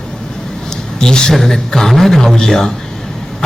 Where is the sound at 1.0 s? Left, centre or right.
Centre.